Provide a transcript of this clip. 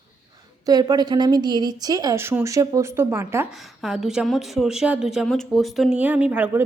তো এরপর এখানে আমি দিয়ে দিচ্ছি সর্ষে পোস্ত বাটা। 2 চামচ সর্ষে আর 2 চামচ পোস্ত নিয়ে আমি ভালো করে।